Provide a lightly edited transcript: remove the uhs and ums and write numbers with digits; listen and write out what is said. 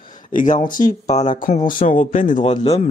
Est garantie par la Convention européenne des droits de l'homme.